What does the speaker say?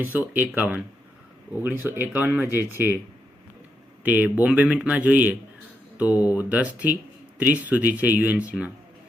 1951, 1951માં જે છે તે બોમ્બે મિન્ટમાં જોઈએ તો 10થી 30 સુધી છે યુએનસીમાં.